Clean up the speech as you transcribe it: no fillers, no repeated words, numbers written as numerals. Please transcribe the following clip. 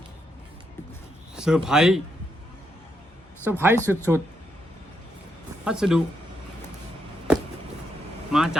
เซอร์ไพรส์ เซอร์ไพรส์สุดๆ พัสดุ มาจ